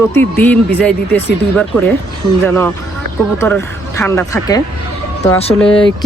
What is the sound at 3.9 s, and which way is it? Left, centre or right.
Speech, centre.